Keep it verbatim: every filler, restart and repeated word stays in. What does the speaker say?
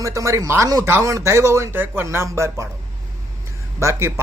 તમે તમારી માનું ધાવણ ધાવ્યા હોય ને તો એકવાર નામ બહાર પાડો. બાકી.